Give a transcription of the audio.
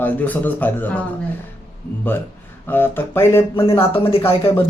5 दिवसातच फायदा झाला होता. झाला. बरं, तर पहिले म्हणजे आणि आतामध्ये काय काय बदल?